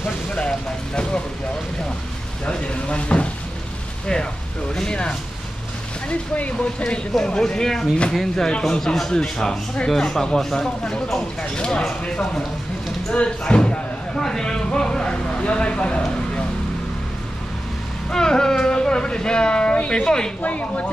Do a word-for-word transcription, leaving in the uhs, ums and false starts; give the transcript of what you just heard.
我是要来啊，来来个袂掉，我去听。了解没关系。对啊。啥物啦？啊，你过无车？讲无听。明天在东兴市场跟八卦山。没动了，这是来起来了。不要太快了。呃，过来要一车，白鬼。